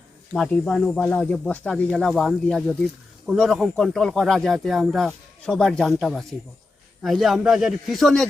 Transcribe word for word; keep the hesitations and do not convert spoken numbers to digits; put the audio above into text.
মাটি বানো বালা যে বস্তা দিয়ে গেলা বান দিয়া যদি কোনো রকম কন্ট্রোল করা যায়, তে আমরা সবার জানটা বাঁচিব। নাইলে আমরা যদি পিছনে।